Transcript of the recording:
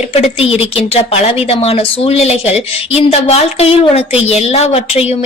ஏற்படுத்தி இருக்கின்ற பலவிதமான சூழ்நிலைகள் இந்த வாழ்க்கையில் உனக்கு எல்லாவற்றையுமே.